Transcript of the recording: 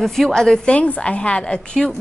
A few other things. I had a cute